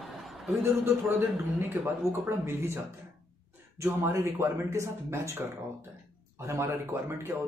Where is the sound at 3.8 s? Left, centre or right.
Right.